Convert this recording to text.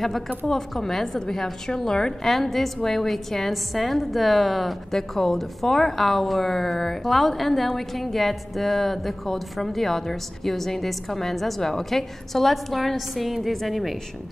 We have a couple of commands that we have to learn, and this way we can send the code for our Claude, and then we can get the code from the others using these commands as well, okay? So let's learn seeing this animation.